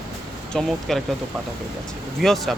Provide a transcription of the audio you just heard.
চমৎকার একটা দোপাট্টা পেয়ে যাচ্ছে। ভিউয়ার্সরা।